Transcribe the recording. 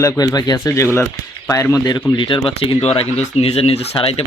কোয়েল পাখি আছে যেগুলোর পায়ের মধ্যে এরকম লিটার পাচ্ছে, কিন্তু ওরা কিন্তু নিজে নিজে ছাড়াইতে।